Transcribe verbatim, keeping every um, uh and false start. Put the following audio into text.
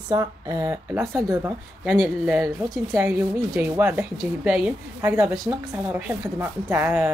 La salle de bain. يعني الروتين تاعي اليومي جاي واضح، جاي باين هكذا باش نقص على روحي الخدمة نتاع.